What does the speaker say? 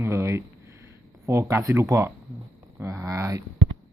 เลย โฟกัสสิลูกพ่อ ว้าย